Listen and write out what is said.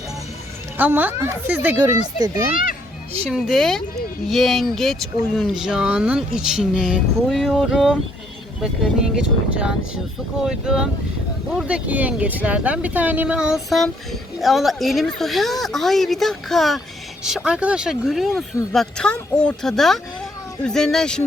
Ama siz de görün istedim. Şimdi yengeç oyuncağının içine koyuyorum. Bakın, yengeç oyuncağının içine su koydum. Buradaki yengeçlerden bir tane mi alsam? Allah, elimi su. Ha, ay bir dakika. Şimdi arkadaşlar, görüyor musunuz? Bak, tam ortada üzerinden şimdi.